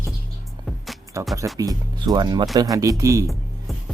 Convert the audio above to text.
ต่อกับ speed ส่วนมอเตอร์ฮาร์ดดิสก์ที่